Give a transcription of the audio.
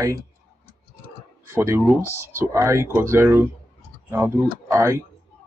for the rows. So I equals 0. Now do I.